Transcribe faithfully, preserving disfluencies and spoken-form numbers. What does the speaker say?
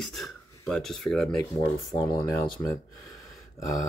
But just figured I'd make more of a formal announcement. Uh,